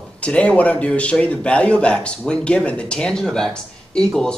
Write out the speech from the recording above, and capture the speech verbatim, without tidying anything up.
Today what I'm going to do is show you the value of x when given the tangent of x equals